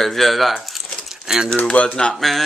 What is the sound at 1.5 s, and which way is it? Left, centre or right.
Speech, left.